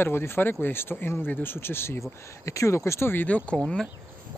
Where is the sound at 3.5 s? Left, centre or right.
Centre.